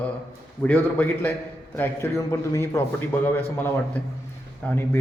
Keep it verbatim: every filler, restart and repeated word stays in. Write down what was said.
Video तर बघितला आहे, तर ॲक्च्युअली येऊन पण तुम्ही ही प्रॉपर्टी बघावी असं मला वाटतं आहे आणि.